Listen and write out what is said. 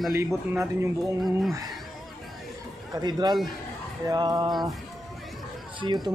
Nalibot na natin yung buong katedral. Kaya see you tomorrow.